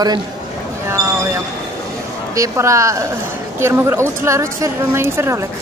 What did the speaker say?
Já. Við bara gerum okkur ótrúlega erfitt fyrir þarna í fyrri hálfleik.